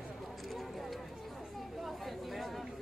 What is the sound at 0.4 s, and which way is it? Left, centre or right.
Clip-clop, centre.